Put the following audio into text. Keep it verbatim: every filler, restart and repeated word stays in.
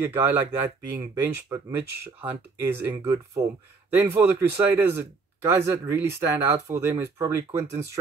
A guy like that being benched, but Mitch Hunt is in good form. Then for the Crusaders, the guys that really stand out for them is probably Quinton.